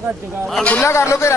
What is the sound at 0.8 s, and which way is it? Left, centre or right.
Speech, left.